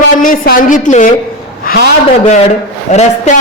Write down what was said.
सर्वांनी सांगितले, हा दगड रस्त्या.